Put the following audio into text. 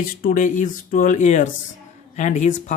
Today is 12 years and his.